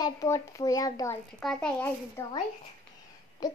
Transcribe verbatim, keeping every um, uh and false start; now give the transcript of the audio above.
I bought full of dolls because I like dolls.